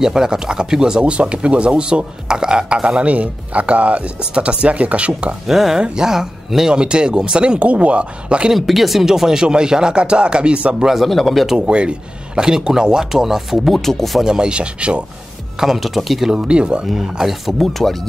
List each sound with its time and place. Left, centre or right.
0.0 s speech: centre
3.1 s speech: right
5.5 s speech: centre; by 8.5 s right
8.5 s speech: centre; by 10.9 s right
10.9 s speech: centre
11.5 s speech: right; by 14.2 s centre
14.2 s speech: centre
15.6 s speech: centre
16.3 s speech: centre
16.8 s speech: centre